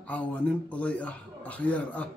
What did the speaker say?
Caawa nin oday ah, akhyaar ah.